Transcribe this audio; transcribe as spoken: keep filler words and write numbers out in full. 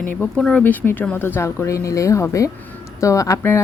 নিব। পনেরো বিশ মিনিটের মতো জাল করে নিলেই হবে। তো আপনারা।